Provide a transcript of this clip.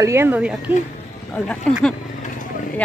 Saliendo de aquí. Hola.